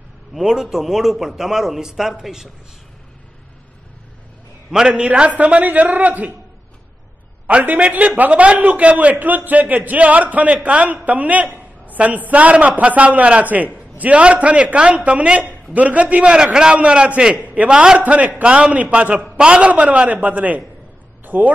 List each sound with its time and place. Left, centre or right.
0.3 s a man's voice: centre
4.6 s a man's voice: centre
7.4 s a man's voice: right